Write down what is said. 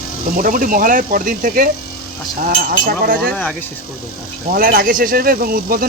তো মোটামুটি মহালয়ের পরদিন থেকে আশা করা যায় আগে শেষ করে দেবো। মহালয়ের আগে শেষ হবে এবং উদ্বোধন।